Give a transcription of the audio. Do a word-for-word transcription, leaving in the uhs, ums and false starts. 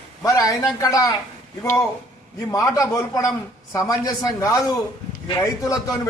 మరి అయినాకడ ఇగో ఈ మాట బొల్పడం సమంజసం కాదు. ఈ రైతులతో.